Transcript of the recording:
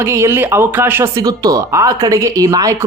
ಎಲ್ಲಿ ಅವಕಾಶ ಸಿಗುತ್ತೋ ಆ ಕಡೆಗೆ ಈ ನಾಯಕರು.